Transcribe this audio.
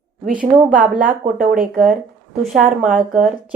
Vishnu Babla Kotwadekar, Tushar Malkar.